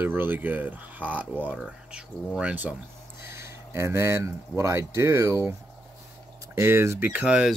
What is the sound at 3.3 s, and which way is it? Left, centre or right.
Speech, right.